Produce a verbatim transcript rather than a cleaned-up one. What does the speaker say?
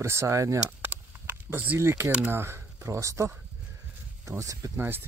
Presajanja bazilike na prosto. Danes je petnajsti.